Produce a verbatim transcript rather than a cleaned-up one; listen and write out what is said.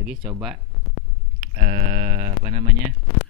Lagi coba eh, apa namanya?